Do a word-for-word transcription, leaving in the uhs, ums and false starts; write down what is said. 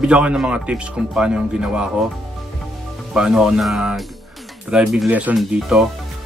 Bigyan ko ng mga tips kung paano yung ginawa ko, paano ako nag driving lesson dito.